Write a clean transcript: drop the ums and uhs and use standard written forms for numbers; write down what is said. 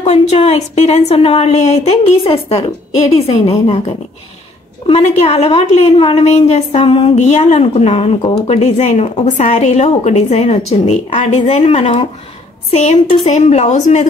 కొంచెం ఎక్స్పీరియన్స్ ఉన్న వాళ్ళు అయితే గీసేస్తారు ఏ డిజైన్ అయినా కానీ. మనకి అలవాటు లేని వాళ్ళం ఏం చేస్తాము, గీయాలనుకున్నాం అనుకో, ఒక డిజైన్, ఒక శారీలో ఒక డిజైన్ వచ్చింది, ఆ డిజైన్ మనం same to same blouse మీద.